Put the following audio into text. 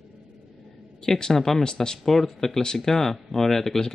Και ξαναπάμε στα sport, τα κλασικά. Ωραία, τα κλασικά.